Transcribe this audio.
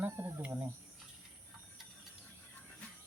করে দেবো না।